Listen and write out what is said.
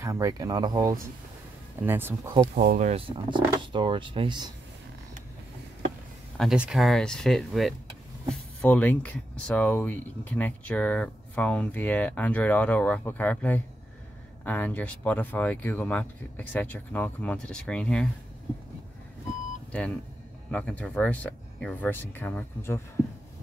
Handbrake and auto hold, and then some cup holders and some storage space. And this car is fitted with full link, so you can connect your phone via Android Auto or Apple CarPlay, and your Spotify, Google Maps, etc. can all come onto the screen here. Then knock into reverse, your reversing camera comes up.